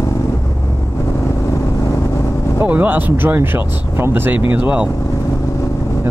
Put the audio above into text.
Oh, we might have some drone shots from this evening as well.